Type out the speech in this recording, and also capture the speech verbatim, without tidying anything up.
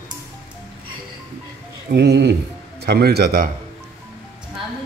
음, 잠을 자다. 잠을.